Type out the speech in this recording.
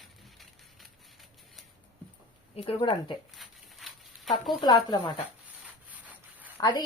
ఇక్కడ కూడా అంతే, తక్కువ క్లాత్ అన్నమాట. అది.